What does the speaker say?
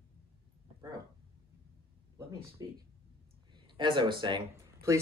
Bro, let me speak. As I was saying, please.